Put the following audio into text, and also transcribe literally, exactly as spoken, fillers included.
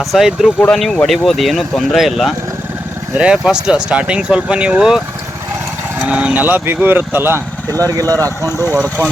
ಕಸ ಇದ್ದರೂ ಕೂಡ ನೀವು ಹೊಡಿಬೋದು, ಏನೂ ತೊಂದರೆ ಇಲ್ಲ. ಅಂದರೆ ಫಸ್ಟ್ ಸ್ಟಾರ್ಟಿಂಗ್ ಸ್ವಲ್ಪ ನೀವು ಆ, ನೆಲ ಬಿಗು ಇರುತ್ತಲ್ಲ, ಟಿಲ್ಲರ್ ಗಿಲ್ಲರ್ ಹಾಕ್ಕೊಂಡು ಹೊಡ್ಕೊಂಡು.